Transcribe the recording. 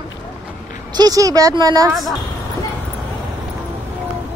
Chi chi, bad manners.